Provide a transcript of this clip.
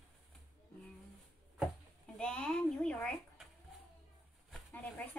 Ayan. And then, New York. Na-reverse.